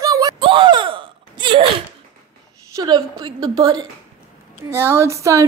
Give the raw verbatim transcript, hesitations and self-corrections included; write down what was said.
Gonna work. Should have clicked the button. Now it's time.